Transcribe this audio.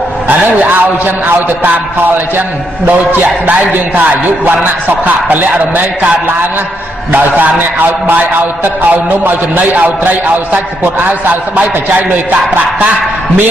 អាហ្នឹងវាឲ្យអញ្ចឹង ឲ្យទៅតាមផលអញ្ចឹង។ ដូចជាក់ស្ដែងយើងថា អាយុ វណ្ណៈ សុខៈ ពលៈ រមែងកើតឡើងណា ដោយសារអ្នកឲ្យបាយ ឲ្យទឹក ឲ្យនំ ឲ្យចំណី ឲ្យត្រី ឲ្យសាច់ សំពត់អាវ សៅស្បៃ បច្ច័យលុយកាក់ប្រាក់កាសមាន។